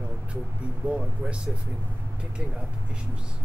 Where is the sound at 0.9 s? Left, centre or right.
Centre.